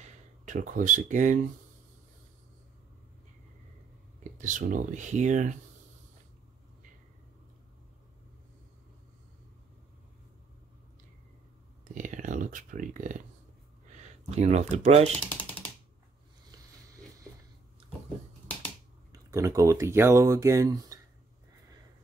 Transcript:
Turquoise again. Get this one over here. There, that looks pretty good. Cleaning off the brush. Gonna go with the yellow again.